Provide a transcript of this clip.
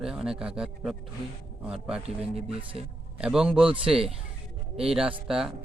অনেক আঘাতপ্রাপ্ত হই, আমার পাটি ভেঙে দিয়েছে এবং বলছে এই রাস্তা।